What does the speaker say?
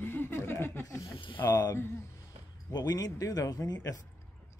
for that. What we need to do though is we need, if